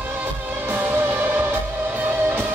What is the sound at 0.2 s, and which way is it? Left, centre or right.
Music, right.